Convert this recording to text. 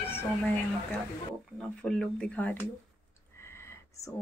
सो मैं यहाँ पे आपको अपना फुल लुक दिखा रही हूँ। सो।